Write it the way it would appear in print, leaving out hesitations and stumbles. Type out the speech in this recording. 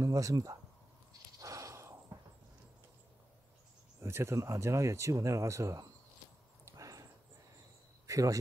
것 같습니다. 어쨌든 안전하게 지고 내려가서 필요하신.